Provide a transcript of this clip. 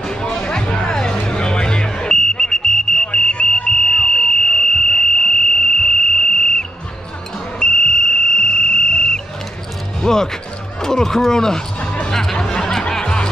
No idea. Look, a little Corona.